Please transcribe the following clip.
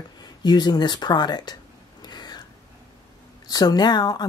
using this product. So now I'm